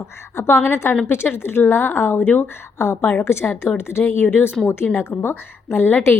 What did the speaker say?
അപ്പോൾ അങ്ങനെ തണുപ്പിച്ചെടുത്തിട്ടുള്ള ആ ഒരു പഴമൊക്കെ ചേർത്ത് കൊടുത്തിട്ട് ഈ ഒരു സ്മൂത്തി ഉണ്ടാക്കുമ്പോൾ നല്ല.